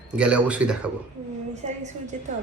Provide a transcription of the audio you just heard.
গেলে অবশ্যই দেখাবো। যেতে হবে।